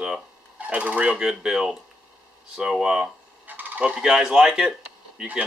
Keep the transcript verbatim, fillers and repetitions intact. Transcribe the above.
Uh, has a real good build. So uh, hope you guys like it. You can.